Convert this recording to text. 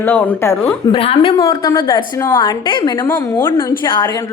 ఉంటారు. బ్రాహ్మీ ముహూర్తంలో దర్శనం అంటే మినిమం 3 నుంచి 6 గంటల.